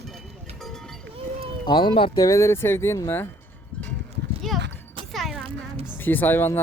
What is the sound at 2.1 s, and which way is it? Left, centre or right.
Speech, left.